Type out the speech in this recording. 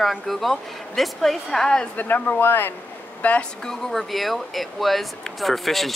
On Google. This place has the #1 best Google review. It was delicious. For fish and